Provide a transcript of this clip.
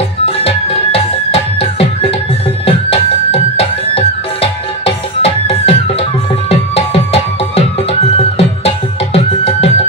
(no speech)